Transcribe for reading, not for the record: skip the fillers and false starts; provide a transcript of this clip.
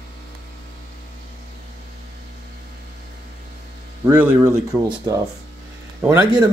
Really, really cool stuff. And when I get a